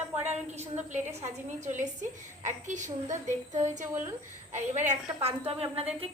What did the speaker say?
পরে আমি কি সুন্দর প্লেটে সাজিয়ে নিয়ে চলে এসেছি, আর কি সুন্দর দেখতে হয়েছে বলুন। আর এবারে একটা পান্তুয়া আমি আপনাদেরকে